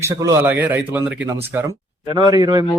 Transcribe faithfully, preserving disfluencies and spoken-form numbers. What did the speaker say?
ప్రేక్షకులు అలాగే రైతులందరికీ నమస్కారం. జనవరి ఇరవై మూడు.